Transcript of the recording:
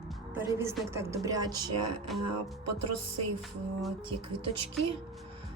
Перевізник так добряче потрусив ті квіточки.